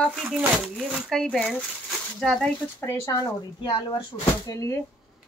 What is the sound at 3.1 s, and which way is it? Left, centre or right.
Speech, left.